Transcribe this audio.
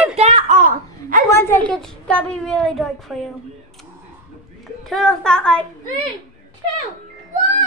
That off. 1 second, it's gonna be really dark for you. Turn off that light. 3, 2, 1.